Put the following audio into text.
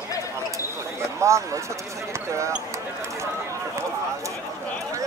唔係掹佢出一腳。